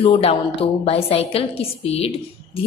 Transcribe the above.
Slow down, तो bicycle की speed.